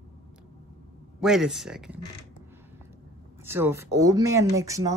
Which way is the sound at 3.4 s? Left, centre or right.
Centre.